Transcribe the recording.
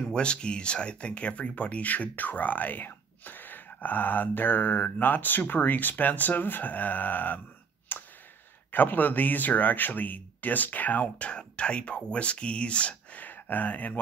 Whiskies I think everybody should try. They're not super expensive. A couple of these are actually discount type whiskeys. And